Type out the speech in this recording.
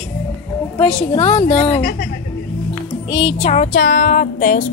Um peixe grandão. E tchau, tchau. Até os